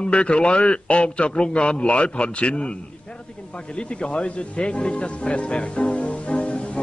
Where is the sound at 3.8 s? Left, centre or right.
Left.